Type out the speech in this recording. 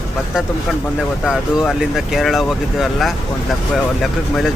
ಭತ್ತ ತುಂಬ್ಕೊಂಡು ಬಂದೆ ಗೊತ್ತಾ, ಅದು ಅಲ್ಲಿಂದ ಕೇರಳ ಹೋಗಿದ್ದು ಎಲ್ಲ ಒಂದು ಲೆಕ್ಕಕ್ಕೆ ಮೈಲೇಜ್.